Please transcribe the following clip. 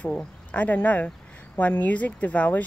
For? I don't know. Why music devours.